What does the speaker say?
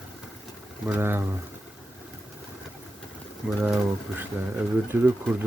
Bravo. Bravo kuşlar. Öbür türlü kurdu.